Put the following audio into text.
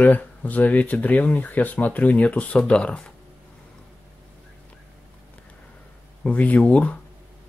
В завете древних, я смотрю, нету садаров. Вьюр.